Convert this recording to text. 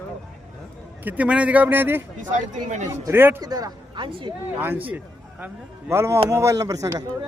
किती महिन्याची गाभणी आहे ती? 3.5 महिन्याची. रेट? 80. बालमा, मोबाईल नंबर सांगा.